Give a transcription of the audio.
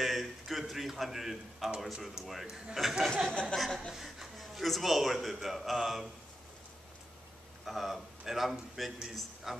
A good 300 hours worth of work. It was well worth it though. And I'm making these. I'm